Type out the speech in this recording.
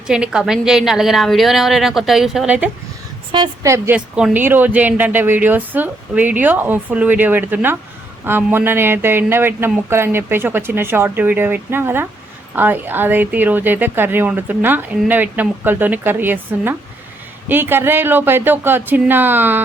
చేయండి, కమెంట్ చేయండి. అలాగే నా వీడియోని ఎవరైనా కొత్తగా చూసే వాళ్ళైతే సబ్స్క్రైబ్ చేసుకోండి. ఈరోజు ఏంటంటే ఫుల్ వీడియో పెడుతున్నా. మొన్న నేనైతే ఎండబెట్టిన ముక్కలు అని చెప్పేసి ఒక చిన్న షార్ట్ వీడియో పెట్టినా కదా, అదైతే ఈరోజు అయితే కర్రీ వండుతున్నా. ఎండబెట్టిన ముక్కలతోని కర్రీ చేస్తున్నా. ఈ కర్రీ లోపు అయితే ఒక చిన్న